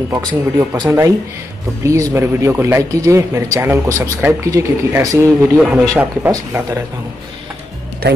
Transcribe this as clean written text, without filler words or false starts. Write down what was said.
Unboxing video पसंद आई तो please मेरे वीडियो को लाइक कीजिए, मेरे चैनल को सब्सक्राइब कीजिए, क्योंकि ऐसी वीडियो हमेशा आपके पास लाता रहता हूँ। Thank.